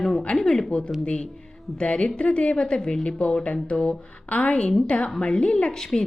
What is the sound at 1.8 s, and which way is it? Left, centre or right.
A woman's voice, left.